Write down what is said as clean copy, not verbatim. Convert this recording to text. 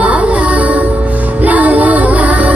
La la la.